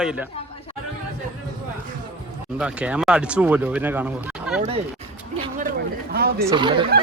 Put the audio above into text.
ഇല്ല. എന്താ ക്യാമറ അടിച്ചു പോവല്ലോ പിന്നെ കാണുമ്പോ. സുന്ദര.